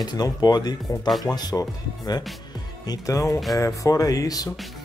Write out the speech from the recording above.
Gente não pode contar com a sorte, né? Então, fora isso,